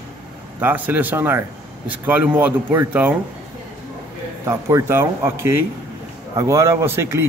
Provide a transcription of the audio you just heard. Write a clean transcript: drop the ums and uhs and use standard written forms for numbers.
Tá? Selecionar. Escolhe o modo portão. Tá? Portão, ok. Agora você clica.